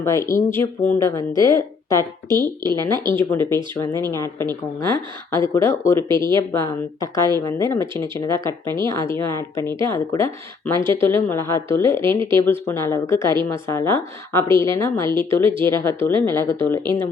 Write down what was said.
நம்ம இஞ்சி பூண்டை வந்து தட்டி இல்லைன்னா இஞ்சி பூண்டு பேஸ்ட் வந்து நீங்கள் ஆட் பண்ணிக்கோங்க. அது கூட ஒரு பெரிய தக்காளி வந்து நம்ம சின்ன சின்னதாக கட் பண்ணி அதையும் ஆட் பண்ணிவிட்டு அது கூட மஞ்சத்தூள், மிளகாத்தூள், 2 டேபிள் ஸ்பூன் அளவுக்கு கறி மசாலா, அப்படி இல்லைன்னா மல்லித்தூள், ஜீரகத்தூள், மிளகுத்தூள், இந்த